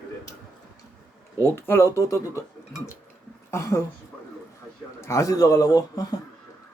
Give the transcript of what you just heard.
어떡하려고 또. 아유, 다시 들어가려고?